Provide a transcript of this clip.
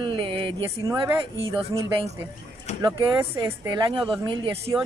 2019 y 2020. Lo que es el año 2018.